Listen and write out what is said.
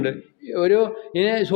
ഒരു ഇങ്ങനെ.